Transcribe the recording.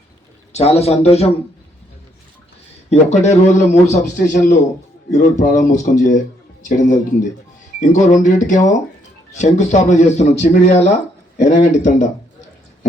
చాలా సంతోషం. ఈ ఒక్కటే రోజులో 3 సబ్ స్టేషన్లు ఈరోజు ప్రారంభోత్సవం చేయడం జరుగుతుంది. ఇంకో రెండింటికేమో శంకుస్థాపన చేస్తున్నాం, చిమిర్యాల, ఎనగంటి తండ.